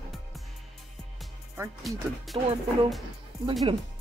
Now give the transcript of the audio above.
Aren't these adorable though? Look at them.